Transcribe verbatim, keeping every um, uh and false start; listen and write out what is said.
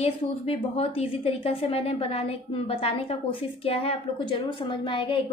ये शूज़ भी बहुत ईजी तरीका से मैंने बनाने बताने का कोशिश किया है, आप लोग को ज़रूर समझ में आएगा। एक।